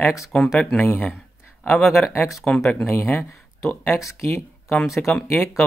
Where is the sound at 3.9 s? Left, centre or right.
Left.